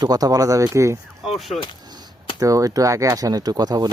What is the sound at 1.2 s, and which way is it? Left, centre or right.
Speech, centre.